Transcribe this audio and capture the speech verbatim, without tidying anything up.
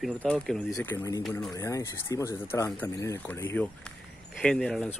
Hurtado, que nos dice que no hay ninguna novedad, insistimos, se está trabajando también en el Colegio General.